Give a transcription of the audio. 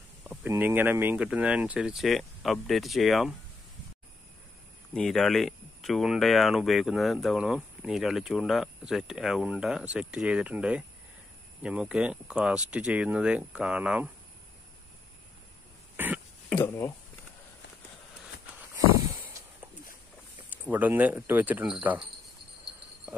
പിന്നെ ഇങ്ങനെ മീൻ കിട്ടുന്നതനുസരിച്ച് അപ്ഡേറ്റ് ചെയ്യാം. നീരാളി ചൂണ്ടയാണ് ഉപയോഗിക്കുന്നത്. ഇതാണോ നീരാളി ചൂണ്ട ഉണ്ട സെറ്റ് ചെയ്തിട്ടുണ്ട്. നമുക്ക് കാസ്റ്റ് ചെയ്യുന്നത് കാണാം. ഇതാണോ ഇവിടെ ഒന്ന് ഇട്ട് വെച്ചിട്ടുണ്ട് കേട്ടോ.